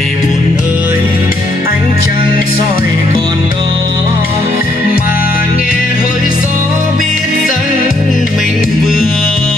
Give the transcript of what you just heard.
Buồn ơi, ánh trăng soi còn đó, mà nghe hơi gió biết rằng mình vừa.